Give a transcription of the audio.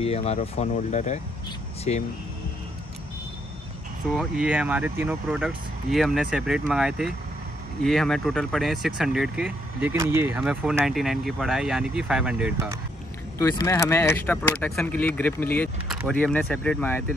ये हमारा phone holder है सेम। तो ये है हमारे तीनों प्रोडक्ट्स, ये हमने सेपरेट मंगाए थे। ये हमें टोटल पड़े हैं 600 के, लेकिन ये हमें 499 की पड़ा है, यानी कि 500 का। तो इसमें हमें एक्स्ट्रा प्रोटेक्शन के लिए ग्रिप मिली है और ये हमने सेपरेट मंगाए थे।